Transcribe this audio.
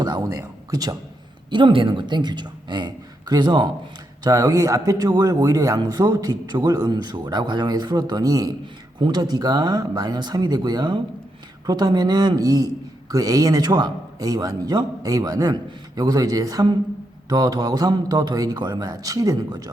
나오네요. 그쵸? 이러면 되는 거 thank you죠. 예. 그래서 자, 여기 앞에 쪽을 오히려 양수, 뒤쪽을 음수라고 가정해서 풀었더니 공차 D가 마이너스 3이 되고요. 그렇다면은 이 그 AN의 초항 A1이죠. A1은 여기서 이제 3 더 더하고 3 더 더하니까 얼마야? 7이 되는 거죠.